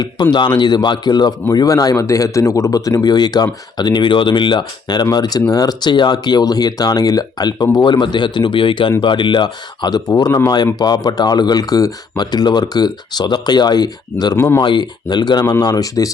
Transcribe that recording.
അല്പം ദാനം ചെയ്ത് ബാക്കിയുള്ള മുഴുവനായും അദ്ദേഹത്തിന് കുടുംബത്തിന് ഉപയോഗിക്കാം, അതിന് വിരോധമില്ല. നേരെ മറിച്ച് നേർച്ചയാക്കിയ ഉളുഹിയ്യത്താണെങ്കിൽ അല്പം പോലും അദ്ദേഹത്തിന് ഉപയോഗിക്കാൻ പാടില്ല. അത് പൂർണ്ണമായും പാവപ്പെട്ട ആളുകൾക്ക്, മറ്റുള്ളവർക്ക് സ്വദഖയായി ധർമ്മമായി നൽകണമെന്നാണ് വിശുദ്ധ.